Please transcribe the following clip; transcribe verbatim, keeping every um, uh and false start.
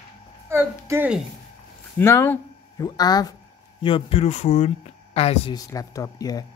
Okay, now you have your beautiful ASUS laptop here.